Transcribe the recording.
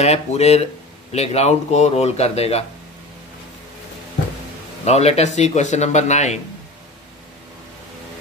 है पूरे प्लेग्राउंड को रोल कर देगा। Now let us see question number 9.